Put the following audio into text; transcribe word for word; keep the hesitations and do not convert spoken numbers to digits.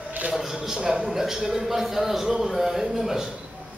Και θα τους ζητήσω να βγουν έξω γιατί δεν υπάρχει κανένας λόγος να είναι μέσα.